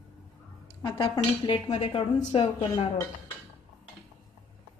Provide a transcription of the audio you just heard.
आता आपण ही प्लेटमध्ये काढून सर्व करणार आहोत.